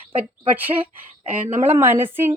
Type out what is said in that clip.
പക്ഷേ നമ്മളെ മനസ്സിൻ.